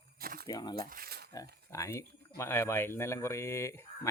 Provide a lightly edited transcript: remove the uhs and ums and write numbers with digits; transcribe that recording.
ആണല്ലേ? ഞാൻ വയലിൽ നിന്നെല്ലാം കുറേ.